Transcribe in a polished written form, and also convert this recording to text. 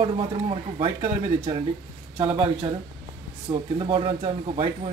Border మాత్రం మనకు white colour మీద ఇచ్చారండి, చాలా బాగా ఇచ్చారు. సో కింద బార్డర్ అంతా మనకు వైట్.